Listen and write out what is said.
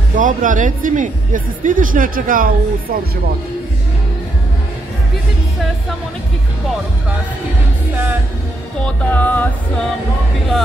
Dobro, a reci mi, jel se stidiš nečega u svom životu? Stidim se samo nekih poruka, stidim se to da sam bila